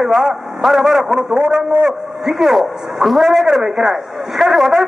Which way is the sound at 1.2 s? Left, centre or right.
Right.